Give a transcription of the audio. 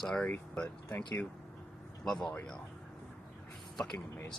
Sorry, but thank you. Love all y'all. Fucking amazing.